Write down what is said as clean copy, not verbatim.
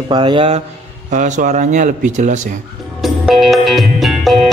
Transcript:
Supaya suaranya lebih jelas ya.